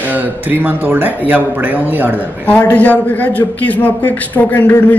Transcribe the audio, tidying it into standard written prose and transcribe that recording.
3 month old है, ये आपको पड़ेगा ओनली 8,000 रुपये। 8,000 रुपये का, जबकि इसमें आपको एक स्टॉक एंड्रॉइड मिल।